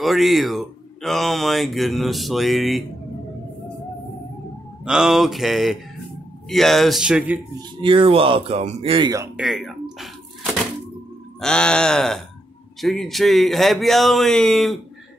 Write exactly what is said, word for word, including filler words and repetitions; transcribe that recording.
What are you? Oh my goodness, lady. Okay. Yes, trick. You're welcome. Here you go. Here you go. Ah, trick or treat. Happy Halloween.